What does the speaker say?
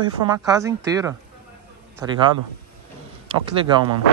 Reformar a casa inteira, tá ligado? Ó que legal, mano.